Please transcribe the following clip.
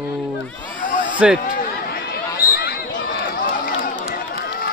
Set.